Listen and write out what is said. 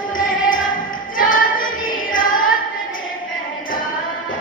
सुनहरा चांदनी रात ने पहना।